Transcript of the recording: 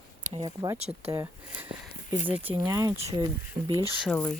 Як бачите, під затіняючою більше листя.